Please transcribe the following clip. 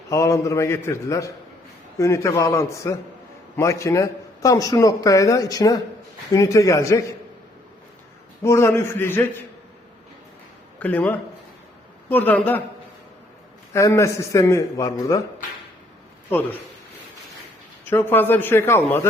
Havalandırma getirdiler. Ünite bağlantısı, makine. Tam şu noktaya da içine ünite gelecek. Buradan üfleyecek klima. Buradan da emme sistemi var burada. Odur. Çok fazla bir şey kalmadı.